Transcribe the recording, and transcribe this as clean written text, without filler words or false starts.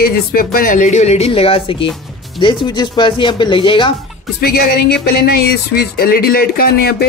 जिसपे अपन LED लगा सके। जैसे कुछ इस पास यहाँ पे लग जाएगा। इस पे क्या करेंगे, पहले ना ये switch LED light का ना यहाँ पे।